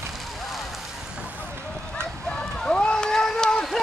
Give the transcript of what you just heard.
Kom aan, Janne!